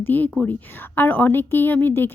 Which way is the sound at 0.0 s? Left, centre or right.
Left.